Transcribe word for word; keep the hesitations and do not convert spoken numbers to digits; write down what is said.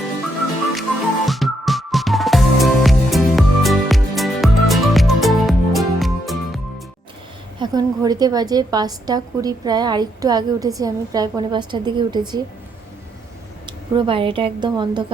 এখন ঘড়িতে বাজে পাঁচটা কুড়ি প্রায়, আর একটু আগে উঠেছি আমি, প্রায় পৌনে পাঁচটার দিকে উঠেছি। পুরো বাইরেটা একদম অন্ধকার।